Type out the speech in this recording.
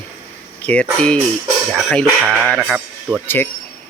เคสที่อยากให้ลูกค้านะครับ ตรวจเช็ค